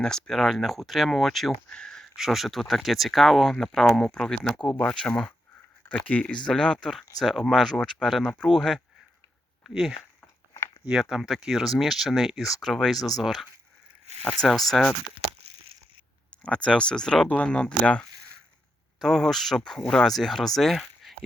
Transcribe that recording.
Спіральних утримувачів. Що ж тут таке цікаво? На правому провіднику бачимо такий ізолятор, це обмежувач перенапруги. І є там такий розміщений іскровий зазор. А це все зроблено для того, щоб у разі грози.